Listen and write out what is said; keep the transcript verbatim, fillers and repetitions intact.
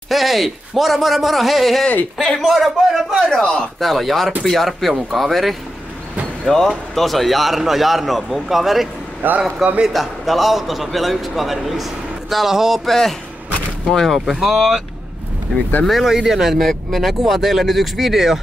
Hei! Moro, moro, moro, hei, hei! Hei, moro, moro, moro! Täällä on Jarppi, Jarppi on mun kaveri. Joo, tossa on Jarno, Jarno on mun kaveri. Ja arvatkaa mitä, täällä autossa on vielä yksi kaveri lisää. Täällä on H P. Moi H P. Moi! Nimittäin meillä on ideana, että me mennään kuvaan teille nyt yksi video.